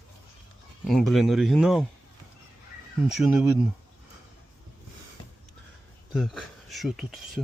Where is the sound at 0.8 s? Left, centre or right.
Centre.